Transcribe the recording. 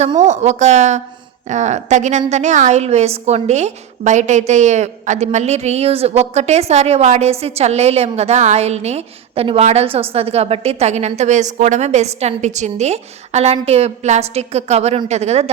ఒక తగినంతనే ఆయిల్ వేసుకోండి. బయట అయితే అది మళ్ళీ రీయూజ్ ఒక్కటేసారి వాడేసి చల్లేయలేము కదా ఆయిల్ని, దాన్ని వాడాల్సి వస్తుంది కాబట్టి తగినంత వేసుకోవడమే బెస్ట్ అనిపించింది. అలాంటి ప్లాస్టిక్ కవర్ ఉంటుంది కదా.